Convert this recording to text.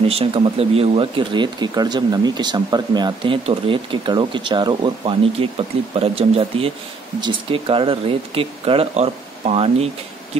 का मतलब ये हुआ कि रेत के कण जब नमी के संपर्क में आते हैं तो रेत के कणों के चारों ओर पानी की एक पतली परत जम जाती है, जिसके कारण रेत के कण और पानी की।